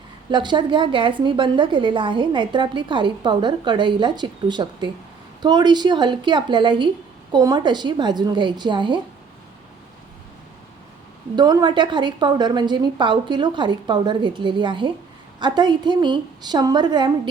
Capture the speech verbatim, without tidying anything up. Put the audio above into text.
लक्षात घ्या, गॅस मी बंद केलेला आहे, नाहीतर आपली खारीक पावडर कढईला चिकटू शकते. थोडीशी हलकी आपल्याला ही कोमट अशी भाजून घ्यायची आहे. दोन वाट्या खारीक पावडर म्हणजे मी पाव किलो खारीक पावडर घेतलेली आहे. आता इथे मी शंभर ग्रॅम.